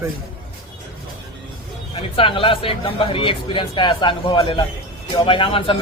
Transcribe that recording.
आणि चांगला असं एकदम भारी एक्सपिरियन्स काय असा अनुभव आलेला की बाबा ह्या माणसानं.